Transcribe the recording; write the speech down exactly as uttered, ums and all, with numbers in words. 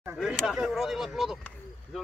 Kritika je urodila plodom.